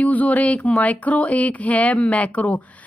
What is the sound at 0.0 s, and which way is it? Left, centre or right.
Speech, left.